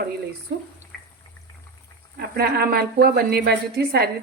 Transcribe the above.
તળી લઈશું. આપણા આ માલપુઆ બંને બાજુથી સારી.